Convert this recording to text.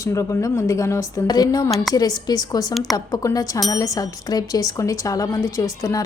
రూపంలో ముందుగానే వస్తుంది. మరెన్నో మంచి రెసిపీస్ కోసం తప్పకుండా ఛానల్ని సబ్స్క్రైబ్ చేసుకోండి. చాలామంది చూస్తున్నారు.